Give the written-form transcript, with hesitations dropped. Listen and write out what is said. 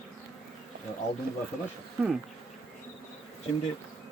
Aldığımız arkadaş. Şimdi.